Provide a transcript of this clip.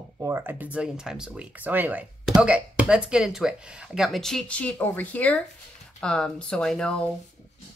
or a bazillion times a week. So anyway, okay, let's get into it. I got my cheat sheet over here, so I know